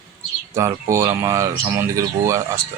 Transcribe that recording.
তারপর আমার সম্বন্ধিকের বউ আসতে।